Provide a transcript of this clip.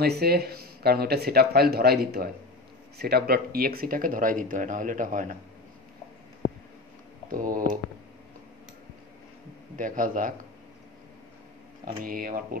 হয়েছে কারণ ওইটা set up file ধরাই দিতে হয়, setup.exeটাকে ধরাই দিতে হয়, নাহলে এটা হয় না। তো দেখা যাক, আমি আমার।